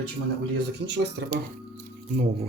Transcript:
Речі, у мене олія закінчилась, треба нову.